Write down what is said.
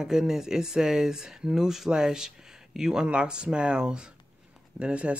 My goodness, it says, newsflash, you unlock smiles. Then it says